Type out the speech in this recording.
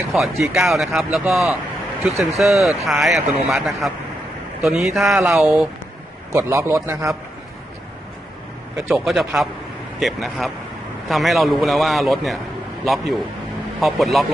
Accord G9 นะครับ แล้วก็ชุดเซ็นเซอร์ท้ายอัตโนมัตินะครับ ตัวนี้ถ้าเรา กดล็อกรถนะครับ กระจกก็จะพับเก็บนะครับทำให้เรารู้แล้วว่ารถเนี่ยล็อกอยู่ พอปลดล็อก